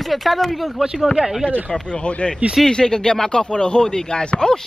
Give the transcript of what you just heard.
He said, tell them what you gonna get. You got your car for the whole day. You see, he said he gonna get my car for the whole day, guys. Oh.